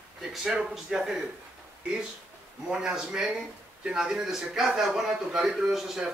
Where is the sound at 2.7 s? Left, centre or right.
Centre.